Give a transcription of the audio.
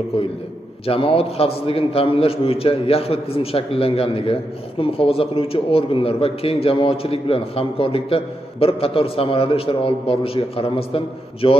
Qo'yildi. Jamoat xavfsizligini ta'minlash bo'yicha yaxlit tizim shakllanganligi, huquqni muhofaza qiluvchi organlar va keng jamoatchilik bilan hamkorlikda bir qator samarali ishlar olib borilishiga qaramasdan.